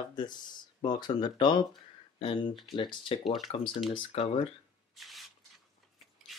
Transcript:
This box on the top, and let's check what comes in this cover.